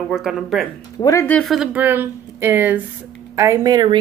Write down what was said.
Work on the brim. What I did for the brim is I made a ring.